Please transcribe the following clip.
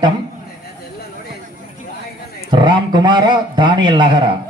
ராம்குமாரா தானியேல் நகரா.